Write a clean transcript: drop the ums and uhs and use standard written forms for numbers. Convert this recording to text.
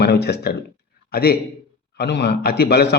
మనవి చేస్తాడు. అదే హనుమ అతి బల.